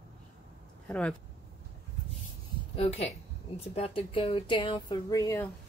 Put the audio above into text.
How do I... Okay, it's about to go down for real.